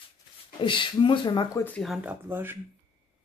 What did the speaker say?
Ich muss mir mal kurz die Hand abwaschen.